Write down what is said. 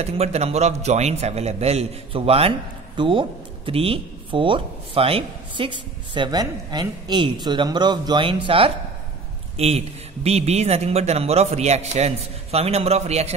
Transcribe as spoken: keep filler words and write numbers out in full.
Nothing but the number of joints available. So one, two, three, four, five, six, seven and eight. So the number of joints are eight. B, B is nothing but the number of reactions. So how many number of reactions?